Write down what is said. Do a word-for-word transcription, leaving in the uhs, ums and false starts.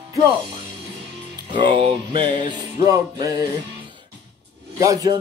Stroke. Stroke me, stroke me. Got your